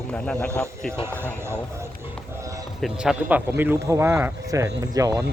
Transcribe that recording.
รงนั้นนะครับสีขาวๆเห็นชัดหรือเปล่าก็ไม่รู้เพราะว่าแสงมันย้อน